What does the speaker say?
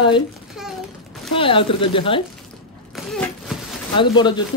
High. High, ଆଉ ଥରେ କହିଦିଅ ହାଇ। ଆଉ ବଡ଼ ଜୋର।